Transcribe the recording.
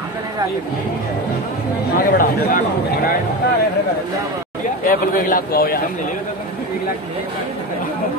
आगे बढ़ा। एप्पल को 1 लाख आओ यार। 1 लाख।